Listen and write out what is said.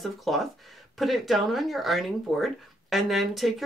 Of cloth, put it down on your ironing board, and then take your